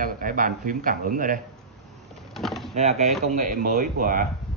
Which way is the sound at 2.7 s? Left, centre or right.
Centre.